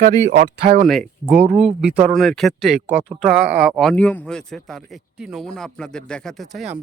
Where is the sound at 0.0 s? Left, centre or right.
Right.